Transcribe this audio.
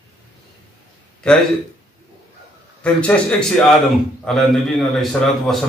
کیازِ تیٚلہِ چھِ أسۍ أکسٕے آدم علیٰ نبینا علیہ الصلوۃ والسلام۔